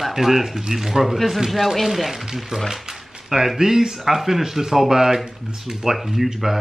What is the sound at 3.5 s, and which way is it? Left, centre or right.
Speech, centre.